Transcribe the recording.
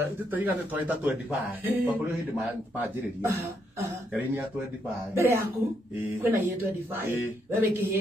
Ithuĩ tũigane twarĩ ta 25, twakorirwo hĩndĩ manjĩrĩria ngari-inĩ ya 25. Mbere yaku Ĩĩ. kwĩna ihĩĩ 25. Ĩĩ. We wĩ kĩhĩĩ.